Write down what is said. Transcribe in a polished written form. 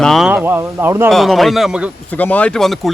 അവിടെ നമുക്ക് സുഖമായിട്ട് വന്ന്.